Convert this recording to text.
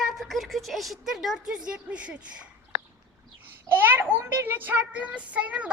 Çarpı 43 eşittir 473. Eğer 11 ile çarptığımız sayının